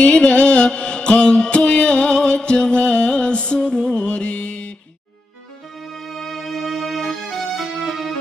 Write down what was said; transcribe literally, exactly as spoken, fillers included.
قط يا وجه السرور.